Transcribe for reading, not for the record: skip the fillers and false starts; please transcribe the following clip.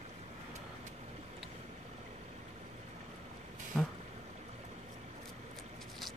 어?